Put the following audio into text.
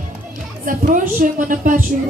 Запрошуємо на першу